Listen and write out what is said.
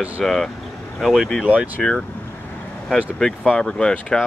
Has LED lights here. Has the big fiberglass cab.